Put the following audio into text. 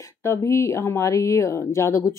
तभी हमारे ये ज़्यादा गुच्छों।